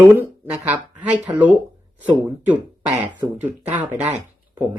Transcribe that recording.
ลุ้นนะครับ ให้ทะลุ 0.8 0.9 ไปได้ ผม